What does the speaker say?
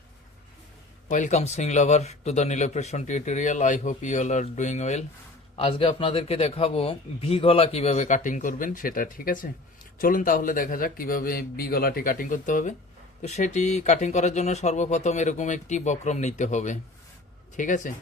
Welcome sewing lover to the Niloy Fashion tutorial. I hope you all are doing well. আজকে আপনাদেরকে দেখাবো V গলা কিভাবে cutting করবেন সেটা, ঠিক আছে? চলুন তাহলে দেখা যাক কিভাবে ভি গলাটি কাটিং করতে হবে। তো সেটি কাটিং করার জন্য সর্বপ্রথম এরকম একটি বক্রম নিতে হবে, ঠিক আছে?